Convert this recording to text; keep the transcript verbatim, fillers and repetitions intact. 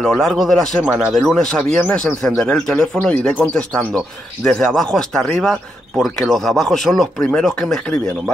Lo largo de la semana, de lunes a viernes, encenderé el teléfono e iré contestando desde abajo hasta arriba, porque los de abajo son los primeros que me escribieron, ¿vale?